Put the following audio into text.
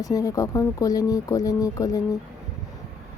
কখন কোলে নিই, কোলে নিই, কোলে নিই।